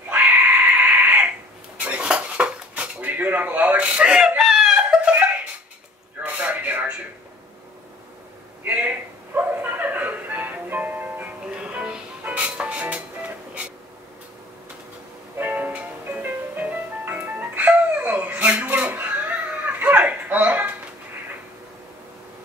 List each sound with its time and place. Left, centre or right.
0.1 s cat: right
1.8 s dishes: centre
6.2 s a sound: right
8.6 s music: right
15.3 s music: right